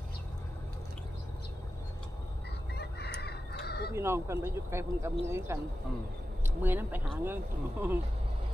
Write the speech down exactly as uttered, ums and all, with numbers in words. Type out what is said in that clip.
ผู้พี่น้องกันไปอยู่ไกลคนกับเมื่อยกัน อืม เมื่อยนั้นไปหาเงิน